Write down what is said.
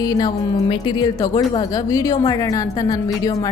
ನಾವು ಮೆಟೀರಿಯಲ್ ತಗೊಳ್ಳುವಾಗ ವಿಡಿಯೋ ಮಾಡೋಣ ಅಂತ ನಾನು ವಿಡಿಯೋ.